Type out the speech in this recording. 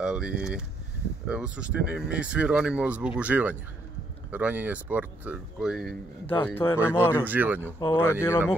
Ali u suštini mi svi ronimo zbog uživanja. Ronjenje je sport koji vodi uživanju. Ovo je bilo.